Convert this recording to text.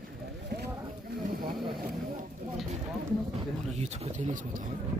YouTube'ga taylaysiz.